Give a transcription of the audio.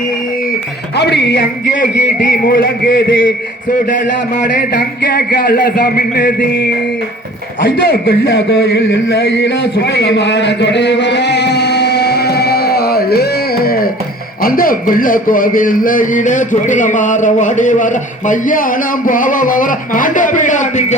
அப்படி அங்கே இடி முழங்குது, சுடல மடை தங்க கலசமின்னுது. ஐயா வெள்ள கோயில் இல்லையில சுடலமான தொடை வர. அந்த வெள்ள கோவில் இட சுடல மாற ஓடி வர மையானம் போவ வர மாண்ட பிடாத்திங்க.